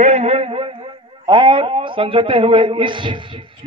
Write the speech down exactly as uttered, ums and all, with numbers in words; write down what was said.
और संजोते हुए इस।